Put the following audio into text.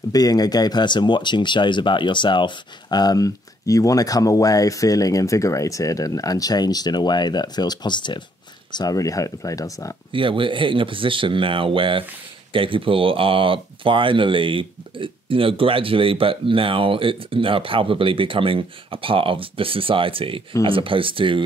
Being a gay person, watching shows about yourself, you want to come away feeling invigorated and changed in a way that feels positive. So I really hope the play does that. Yeah, we're hitting a position now where gay people are finally, you know, gradually, but now it's now palpably becoming a part of the society as opposed to